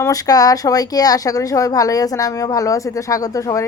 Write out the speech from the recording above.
নমস্কার সবাইকে, আশা করি সবাই ভালোই আছেন, আমিও ভালো আছি। তো স্বাগত সবাই।